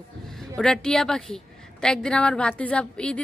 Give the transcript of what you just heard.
ওটা টিয়া পাখি। তা একদিন আমার ভাতিজা।